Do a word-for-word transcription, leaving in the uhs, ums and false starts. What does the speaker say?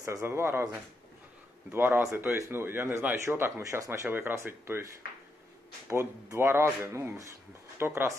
За два рази. Два рази. То есть, ну, я не знаю, що так, ну, сейчас почали красити, то есть, по два рази. Ну, хто красить.